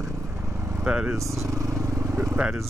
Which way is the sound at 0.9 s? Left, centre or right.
Centre.